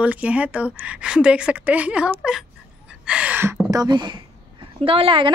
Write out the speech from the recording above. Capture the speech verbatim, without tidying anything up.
Role किए हैं, तो देख सकते हैं यहाँ पर। तो अभी गाँव आएगा ना।